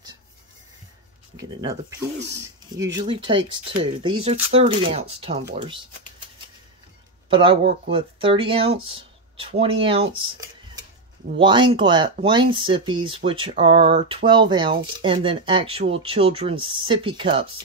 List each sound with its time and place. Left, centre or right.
1.6 s speech: centre
7.2 s speech: centre
11.3 s speech: centre